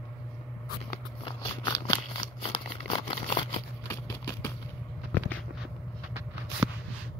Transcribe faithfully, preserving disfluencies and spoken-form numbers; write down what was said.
(no speech)